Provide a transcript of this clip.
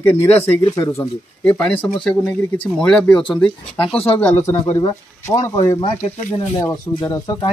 ଟିକେ ନିରାଶ ହେଇକରି ଫେରୁଛନ୍ତି। ଏ ପାଣି ସମସ୍ୟାକୁ ନେଇକରି କିଛି ମହିଳା ବି ଅଛନ୍ତି, ତାଙ୍କ ସହ ବି ଆଲୋଚନା କରିବା। କ'ଣ କହିବେ ମା, କେତେ ଦିନ ହେଲା ଅସୁବିଧାରେ ଅଛ?